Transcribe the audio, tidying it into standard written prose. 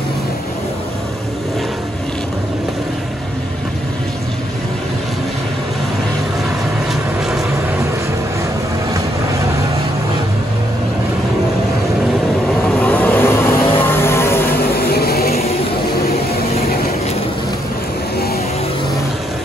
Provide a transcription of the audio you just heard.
(no speech)